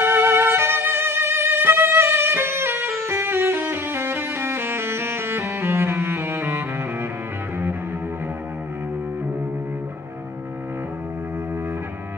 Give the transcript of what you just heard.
(no speech)